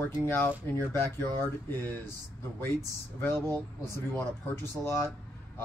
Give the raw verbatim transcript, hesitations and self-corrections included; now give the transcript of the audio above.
Working out in your backyard is the weights available, unless if you want to purchase a lot.